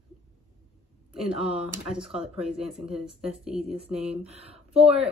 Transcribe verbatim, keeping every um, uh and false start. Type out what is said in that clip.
In all, I just call it praise dancing because that's the easiest name for it.